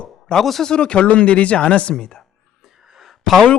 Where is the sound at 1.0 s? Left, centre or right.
Left.